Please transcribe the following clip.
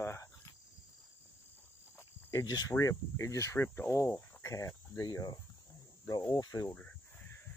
It just ripped the oil cap, the oil filter.